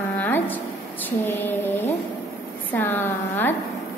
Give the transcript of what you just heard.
5, 6, 7।